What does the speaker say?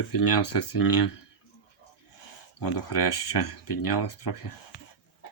Піднявся в ціні. Водохреща піднялось трохи.